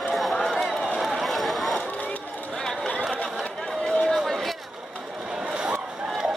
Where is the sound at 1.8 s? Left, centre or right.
Left.